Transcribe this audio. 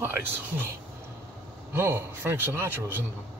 Oh, Frank Sinatra was in